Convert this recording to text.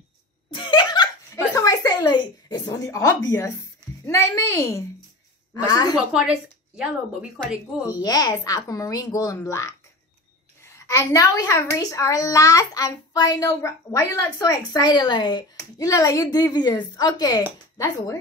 It's how I say, like, it's only obvious. You know what I mean? But some people call this yellow, but we call it gold. Yes, aquamarine, gold, and black. And now we have reached our last and final. Why you look so excited? Like, you look like you're devious. Okay, that's what.